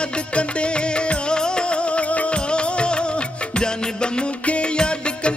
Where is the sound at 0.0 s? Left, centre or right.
Left.